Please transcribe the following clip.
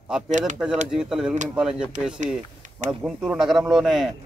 ఆ పేద ప్రజల జీవితాలు వెలుగు నింపాలని చెప్పేసి మన గుంటూరు నగరంలోనే.